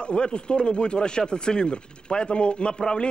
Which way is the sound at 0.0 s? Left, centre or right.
Left.